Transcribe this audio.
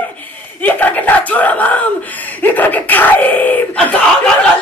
एकरा के ना छोड़ब हम, एकरा के खाइब।